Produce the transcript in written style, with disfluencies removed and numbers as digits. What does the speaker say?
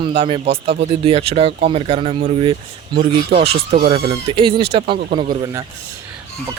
দামে বস্তা প্রতি 200-100 টাকা কমের কারণে মুরগিকে অসুস্থ করে ফেলেন। তো এই জিনিসটা আপনারা কখনো করবেন না।